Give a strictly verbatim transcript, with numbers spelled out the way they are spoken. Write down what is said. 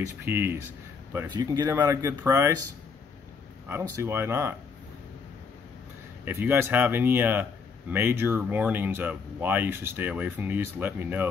H Ps. But if you can get them at a good price, I don't see why not. If you guys have any uh, major warnings of why you should stay away from these, let me know.